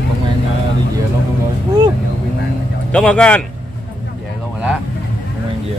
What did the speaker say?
Công an đi về luôn rồi. Cảm ơn các anh. Về luôn rồi đó. Công an về.